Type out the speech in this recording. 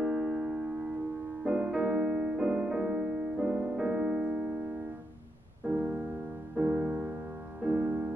(no speech)